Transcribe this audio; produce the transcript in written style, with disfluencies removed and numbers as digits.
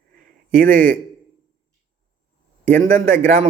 இது எந்தெந்த கிராம?